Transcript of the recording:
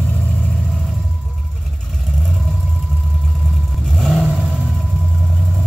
(no speech)